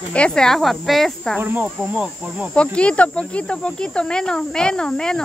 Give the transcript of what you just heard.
Ese ajo apesta. Por mo. Poquito, poquito, poquito, menos, menos, menos.